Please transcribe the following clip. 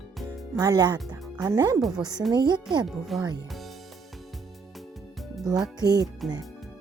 Малята, а небо восени яке буває? Блакитне.